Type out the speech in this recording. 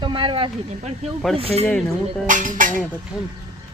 તો મારવા આવી ને પડખે. પડખે જાય ને હું તો અહીંયા પછી.